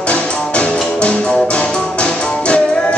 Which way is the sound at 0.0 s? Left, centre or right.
Left.